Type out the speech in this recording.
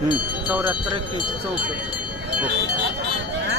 748164. Okay.